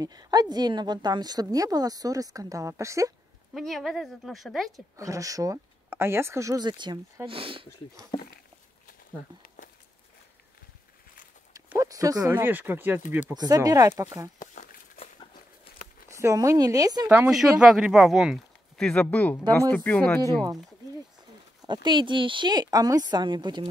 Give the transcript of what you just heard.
Отдельно вон там, чтобы не было ссоры, скандала. Пошли? Мне вот этот нож дайте, пожалуйста. Хорошо. А я схожу за тем. Сходи. Пошли. На. Вот все, сынок. Только режь, как я тебе показал. Собирай пока. Все, мы не лезем к тебе. Там еще два гриба, вон. Ты забыл, Да мы наступил на один. соберем. Соберете. А ты иди ищи, а мы сами будем.